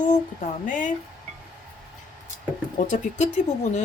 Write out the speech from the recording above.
그 다음에 어차피 끝에 부분은.